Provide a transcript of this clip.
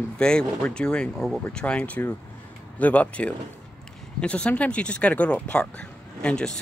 Convey what we're doing or what we're trying to live up to. And so sometimes you just got to go to a park and just